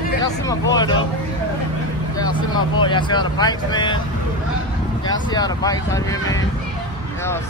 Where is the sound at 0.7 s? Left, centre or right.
Centre.